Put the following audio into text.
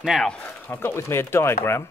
Now, I've got with me a diagram.